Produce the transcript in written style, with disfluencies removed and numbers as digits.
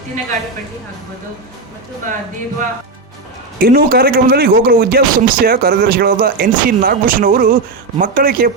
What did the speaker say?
ಎತ್ತಿನ ಗಾಡಿ ಬಂಡಿ ಆಗ್ಬೋದು ಮತ್ತು ದೀಪ. ಇನ್ನು ಕಾರ್ಯಕ್ರಮದಲ್ಲಿ ಗೋಕುಲ ವಿದ್ಯಾಸಂಸ್ಥೆಯ ಕಾರ್ಯದರ್ಶಿಗಳಾದ NC Nagabhushan ಅವರು ಮಕ್ಕಳಿಗೆ.